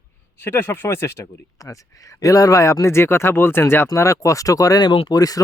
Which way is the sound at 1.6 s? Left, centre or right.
Left.